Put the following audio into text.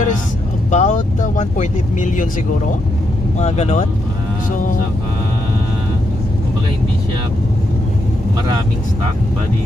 Is about 1.8 million siguro. Mga ganon. So, saka, kumbaga hindi siya maraming stock, bali.